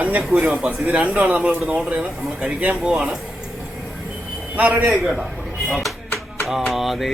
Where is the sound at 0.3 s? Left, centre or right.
Centre.